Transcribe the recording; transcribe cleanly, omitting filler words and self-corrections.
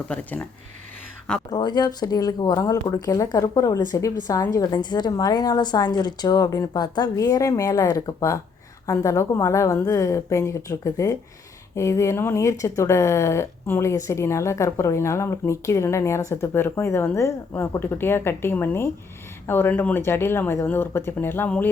பிரச்சனை. ரோஜா செடிகளுக்கு உரங்கள் கொடுக்கல. கற்பூரவள்ளி செடி இப்படி சாஞ்சு கிடந்துச்சு. சரி, மழையினால் சாஞ்சிருச்சோ அப்படின்னு பார்த்தா வேறே மேலே இருக்குப்பா. அந்த அளவுக்கு மழை வந்து பேஞ்சிக்கிட்டு இருக்குது. இது என்னமோ நீர்ச்சத்தோட மூலிகை செடினால் கற்பூரவள்ளினால நம்மளுக்கு நிற்கிது, இல்லைன்னா நேரம் செத்து போயிருக்கும். இதை வந்து குட்டி குட்டியாக கட்டிங் பண்ணி ஒரு 2-3 ஜடியில் நம்ம இதை வந்து உற்பத்தி பண்ணிடலாம். மூலிகை.